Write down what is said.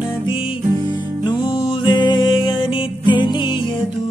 నువ్వే అని తెలియదు.